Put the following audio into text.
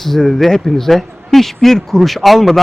Size dedi hepinize hiçbir kuruş almadan.